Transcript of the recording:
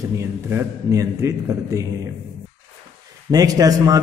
नियंत्रित करते हैं। नेक्स्ट,